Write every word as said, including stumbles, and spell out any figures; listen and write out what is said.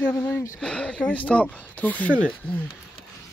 The other name's got that guy. Stop talking. Philip.